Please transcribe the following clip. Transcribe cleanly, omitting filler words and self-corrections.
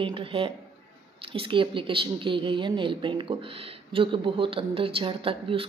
Paint है, इसकी application की गई है नेल पेंट को, जो कि बहुत अंदर जड़ तक भी।